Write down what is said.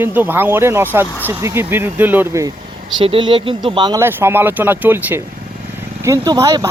কিন্তু ভাঙড়ে নওশাদ সিদ্দিকীর বিরুদ্ধে লড়বে, সেটা নিয়ে কিন্তু বাংলায় সমালোচনা চলছে। কিন্তু ভাই,